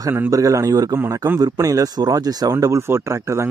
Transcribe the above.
நண்பர்கள் அனைவருக்கும் வணக்கம். விற்பனையில் ஸ்வராஜ் 744 டிராக்டர் தாங்க.